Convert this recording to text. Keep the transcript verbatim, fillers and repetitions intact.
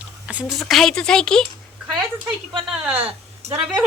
असं तसं खायचंच आहे की. खायचंच आहे की, पण अं, जरा वेगळं.